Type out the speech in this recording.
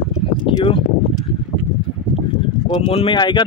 क्यों वो मन में आएगा।